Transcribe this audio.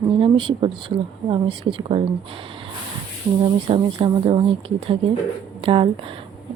নিরামিষই করেছিল, আমিষ কিছু করেনি। নিরামিষ আমিষ আমাদের অনেকই থাকে। ডাল।